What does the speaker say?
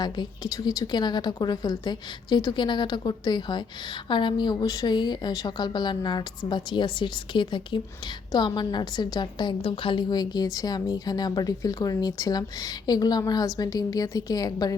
আগে কিছু কিছু কেনাকাটা করে ফেলতে, যেহেতু কেনাকাটা করতেই হয়। আর আমি অবশ্যই সকালবেলা নাটস বা চিয়া সিডস খেয়ে থাকি। তো আমার নাটসের জারটা একদম খালি হয়ে গিয়েছে, আমি এখানে আবার রিফিল করে নিচ্ছিলাম। এগুলো আমার হাজব্যান্ড ইন্ডিয়া থেকে একবার।